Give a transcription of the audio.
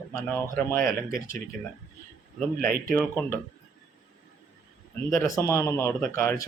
മനോഹരമായി അലങ്കരിച്ചിരിക്കുന്നത്, അതും ലൈറ്റുകൾ കൊണ്ട്. എന്ത് രസമാണെന്നോ അവിടുത്തെ കാഴ്ച.